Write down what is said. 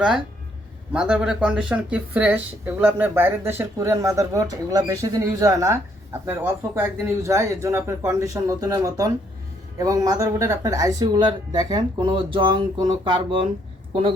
মাদারবোর্ডের condition কি fresh. এগুলো আপনার বাইরের দেশের কোরিয়ান মাদারবোর্ড, এগুলো বেশি দিন ইউজ হয় না, আপনার অল্প কয়েকদিন ইউজ হয়, এর জন্য আপনার কন্ডিশন নতুনের মতন। এবং মাদারবোর্ডের আপনার আইসিগুলার দেখেন, কোনো জং, কোনো কার্বন, কোনো।